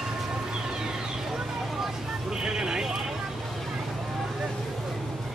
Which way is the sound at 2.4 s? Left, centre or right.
Centre.